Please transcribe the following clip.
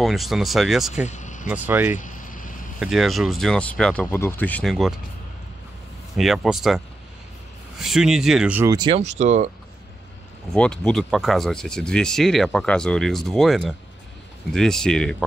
Помню, что на Советской, на своей, где я жил с 95 по 2000 год, я просто всю неделю жил тем, что вот будут показывать эти две серии, а показывали их сдвоенно, две серии.